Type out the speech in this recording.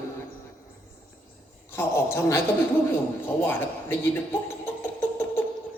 เข้าออกทางไหนก็ไม่รู้โยมเขาว่าแล้วได้ยินนะปุ๊บปุ๊บปุ๊บปุ๊บปุ๊บปุ๊บ